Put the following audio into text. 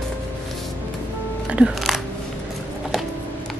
Aduh.